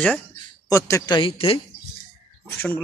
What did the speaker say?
যায় প্রত্যেকটা ইতে অপশনগুলো।